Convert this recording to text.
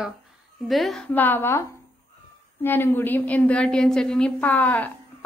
ഇത് വാവ ഞാനും കൂടിയും എന്ത് കാട്ടിയെന്ന് വെച്ചിട്ടുണ്ടെങ്കിൽ.